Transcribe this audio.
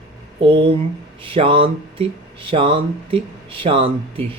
Om Shanti Shanti Shanti.